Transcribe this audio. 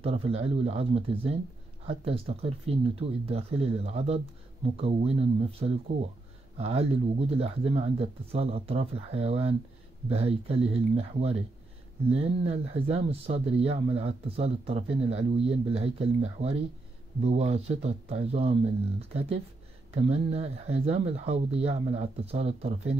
الطرف العلوي لعظمة الزند حتى يستقر في النتوء الداخلي للعضد مكونا مفصل الكوع. علل وجود الأحزمة عند اتصال أطراف الحيوان بهيكله المحوري، لأن الحزام الصدري يعمل على اتصال الطرفين العلويين بالهيكل المحوري بواسطة عظام الكتف، كما أن الحزام الحوضي يعمل على اتصال الطرفين.